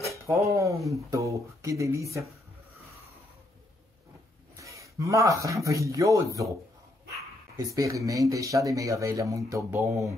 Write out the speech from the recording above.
Pronto! Que delícia! Maravilhoso! Experimente chá de meia velha, muito bom.